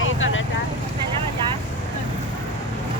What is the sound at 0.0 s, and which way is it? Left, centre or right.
Vehicle, left.